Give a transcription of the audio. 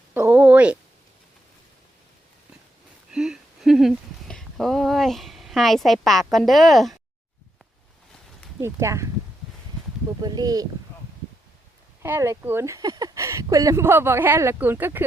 โอ้ย โอ้ยหายใส่ปากก่อนเด้อ นี่จ้ะบลูเบอร์รี่ แฮละกูล คุณลำโบบอกแฮละกูลก็คือ